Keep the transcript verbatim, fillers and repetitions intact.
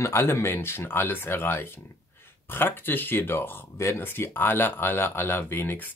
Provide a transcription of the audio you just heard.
Alle Menschen alles erreichen. Praktisch jedoch werden es die aller, aller, allerwenigsten.